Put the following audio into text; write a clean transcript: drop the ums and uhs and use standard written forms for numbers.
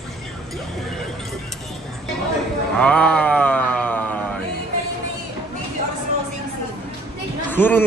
はーい。フル。